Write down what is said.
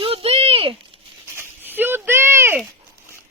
Сюди! Сюди!